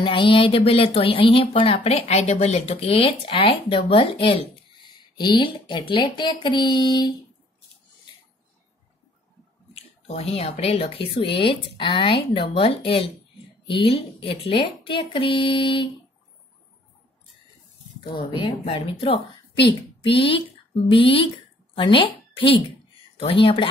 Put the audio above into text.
અને અહીં I double L, તો અહીં પણ આપણે I double L, તો કે HILL, hill એટલે ટેકરી. તો અહીં આપણે લખીશું HILL, hill એટલે ટેકરી. તો હવે બાળમિત્રો, pig, pig, big અને ફીગ. તો અહીં આપણે